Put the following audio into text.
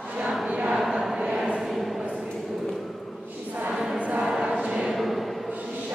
Și a înviat a treia zi după Scripturi, și s-a înălțat la ceruri și